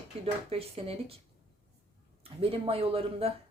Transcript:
Bir 4-5 senelik. Benim mayolarımda.